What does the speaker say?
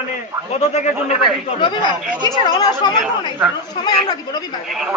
পদত্যাগের জন্য কবে করবেন? রবিবার। কিসের? ওনার সময় কোনো নাই, সময় আমরা দিব রবিবার।